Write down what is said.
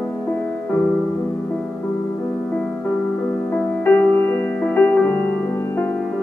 (no speech)